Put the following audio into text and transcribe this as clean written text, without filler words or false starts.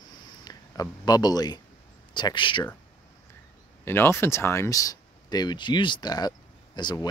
A bubbly texture. And oftentimes, they would use that as a way.